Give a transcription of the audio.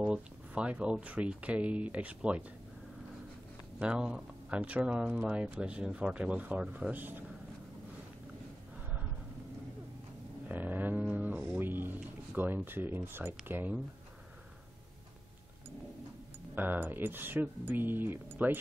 503K exploit. Now I turn on my PlayStation Portable for the first, and we go into inside game. It should be